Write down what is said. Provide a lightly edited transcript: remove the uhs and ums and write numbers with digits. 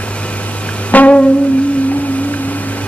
(no speech)